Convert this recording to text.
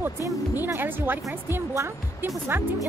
Team Ninang LSU Friends, Team Buang, Team Puslag, Team.